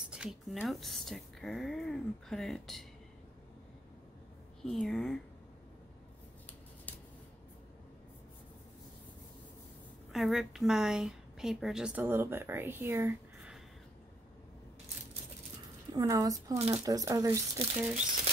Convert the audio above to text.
Take note sticker and put it here. I ripped my paper just a little bit right here when I was pulling up those other stickers.